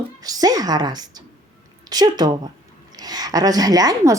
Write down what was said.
Все гаразд. Чудово. Розгляньмо.